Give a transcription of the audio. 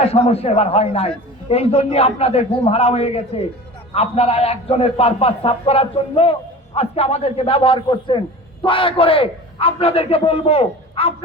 সমস্যা এবার হয় নাই, এই জন্য আপনাদের ঘুম হারাম হয়ে গেছে। আপনারা একজনের পারপাস সাফ করার জন্য আজকে আমাদেরকে ব্যবহার করছেন। দয়া করে আপনাদেরকে বলবো।